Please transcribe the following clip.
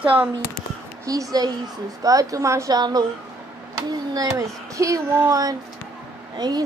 Tell me, he said he subscribed to my channel. His name is Keywan, and he